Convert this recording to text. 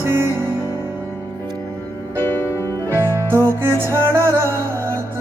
তোকে ছাড়া রাত।